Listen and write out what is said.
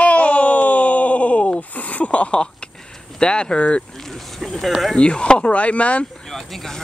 Oh, fuck. That hurt. You all right, man? Yo, I think I hurt.